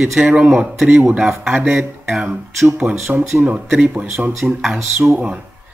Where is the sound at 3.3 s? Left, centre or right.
Right.